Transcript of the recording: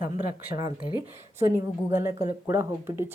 ಸಂರಕ್ಷಣಾ ಅಂತೇಳಿ. ಸೊ ನೀವು ಗೂಗಲಲ್ಲಿ ಕೂಡ ಹೋಗ್ಬಿಟ್ಟು.